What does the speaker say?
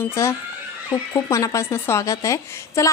तुमचं खूप खूप मनापासून स्वागत आहे. चला.